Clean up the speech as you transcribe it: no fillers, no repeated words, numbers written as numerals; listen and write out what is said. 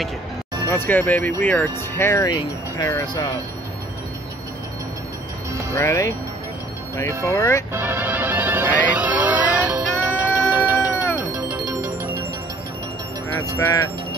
Thank you. Let's go, baby. We are tearing Paris up. Ready? Wait for it. Wait for it. No! That's fat.